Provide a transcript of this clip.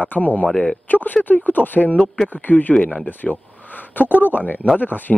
加茂まで直接行くと1690円なんですよ。ところがね、なぜか知ん